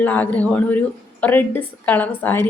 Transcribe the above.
ആഗ്രഹമാണ് ഒരു red colour sari.